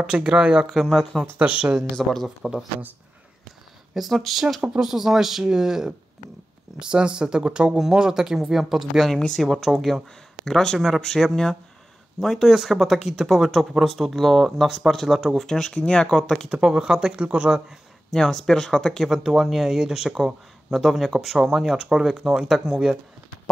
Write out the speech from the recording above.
Raczej gra jak met, no to też nie za bardzo wpada w sens. Więc no ciężko po prostu znaleźć sens tego czołgu. Może, tak jak mówiłem, podwbijanie misji, bo czołgiem gra się w miarę przyjemnie. No i to jest chyba taki typowy czołg po prostu na wsparcie dla czołgów ciężkich. Nie jako taki typowy hatek, tylko że nie wiem, wspierasz hateki, ewentualnie jedziesz jako medownie, jako przełamanie, aczkolwiek no i tak mówię,